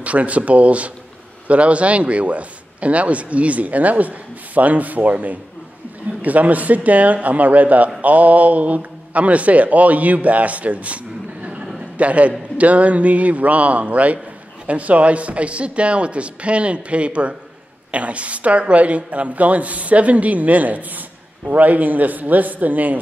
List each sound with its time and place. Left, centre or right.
0.0 s speech: right
12.0 s a man's voice: right